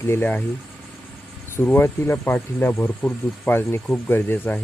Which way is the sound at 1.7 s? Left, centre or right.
Left.